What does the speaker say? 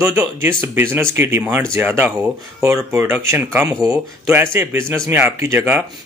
तो जिस बिजनेस की डिमांड ज़्यादा हो और प्रोडक्शन कम हो तो ऐसे बिजनेस में आपकी जगह।